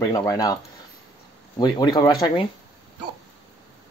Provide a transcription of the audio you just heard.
Breaking up right now. What do you copyright strike me?